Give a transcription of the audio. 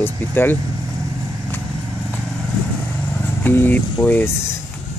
Hospital. Y pues.